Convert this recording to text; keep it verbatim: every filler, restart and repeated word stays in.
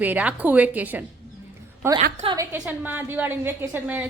પહેર્યા આખું વેકેશન. હવે આખા વેકેશનમાં, દિવાળીના વેકેશનમાં.